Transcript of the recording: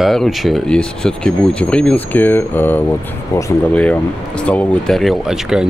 Короче, если все-таки будете в Рыбинске, вот в прошлом году я вам столовую тарелочка.